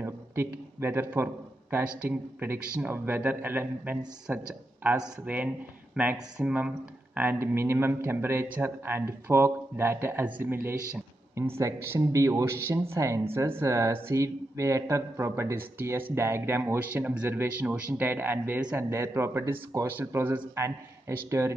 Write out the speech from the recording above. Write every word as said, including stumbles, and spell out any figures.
Synoptic weather forecasting, prediction of weather elements such as rain, maximum and minimum temperature, and fog, data assimilation. In section B, Ocean Sciences, uh, sea water properties, T S diagram, ocean observation, ocean tide and waves and their properties, coastal process and estuarine.